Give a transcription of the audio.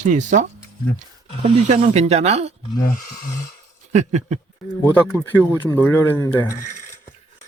있어? 네. 컨디션은 괜찮아? 네. 모닥불 피우고 좀 놀려고 했는데.